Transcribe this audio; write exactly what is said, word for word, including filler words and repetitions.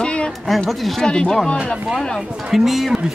Sì. Eh, infatti si sente buono. Cipolla, buono. Quindi vi